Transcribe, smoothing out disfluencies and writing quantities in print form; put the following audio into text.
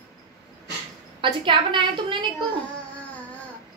आज क्या बनाया तुमने निक्कू?